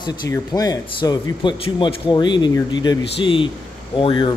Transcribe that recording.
To your plants. So if you put too much chlorine in your DWC or your